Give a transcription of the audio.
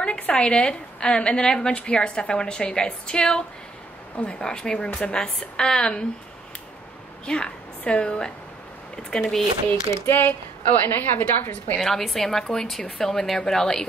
Excited. And then I have a bunch of PR stuff I want to show you guys too. Oh my gosh, my room's a mess. Yeah, so it's gonna be a good day. Oh, and I have a doctor's appointment. Obviously, I'm not going to film in there, but I'll let you